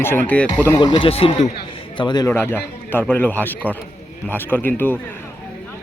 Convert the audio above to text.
সেখান থেকে প্রথম গোল পেয়েছে সিল্টু, তারপরে এলো রাজা, তারপরে এলো ভাস্কর। ভাস্কর কিন্তু।